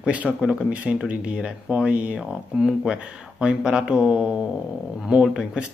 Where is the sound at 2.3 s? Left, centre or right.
Centre.